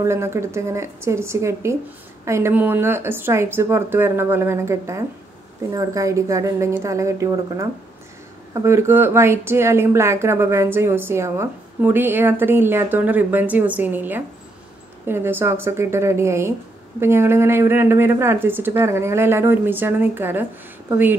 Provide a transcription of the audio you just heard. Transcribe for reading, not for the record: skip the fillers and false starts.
ഉള്ളിൽ നിന്നൊക്കെ എടുത്ത് ഇങ്ങനെ ചെരിച്ച് കെട്ടി അതിന്റെ 3 സ്ട്രൈപ്സ് പുറത്ത് വരണ പോലെ വേണം കെട്ടാൻ. പിന്നെ അവർക്ക് ID card ഉണ്ടെങ്കിൽ തല കെട്ടി കൊടുക്കണം. അപ്പോൾ ഇവർക്ക് വൈറ്റ് അല്ലെങ്കിൽ black rubber bands use ചെയ്യാവോ. മുടി അത്രയും ഇല്ലാത്തതുകൊണ്ട് റിബൺസ് യൂസ് ചെയ്യുന്നില്ല. പിന്നെ ഇത് സോക്സൊക്കെ ഇട്ട് റെഡിയായി. അപ്പോൾ ഞങ്ങളിങ്ങനെ ഇവർ രണ്ടുപേരും പ്രാർത്ഥിച്ചിട്ട് ഇപ്പോൾ ഇറങ്ങണം. ഞങ്ങളെല്ലാവരും ഒരുമിച്ചാണ് നിൽക്കാറ്. അപ്പോൾ വീഡിയോ.